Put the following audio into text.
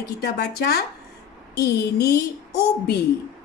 Kita baca ini ubi.